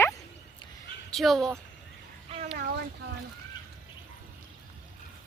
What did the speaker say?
જોવો. હમણાં હવન થવાનું.